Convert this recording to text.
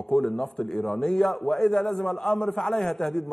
حقول النفط الإيرانية، وإذا لزم الأمر فعليها تهديد.